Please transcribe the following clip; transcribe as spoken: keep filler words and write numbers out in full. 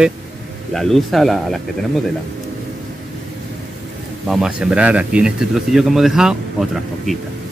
La luz a, la, a las que tenemos delante. Vamos a sembrar aquí en este trocillo que hemos dejado otras poquitas.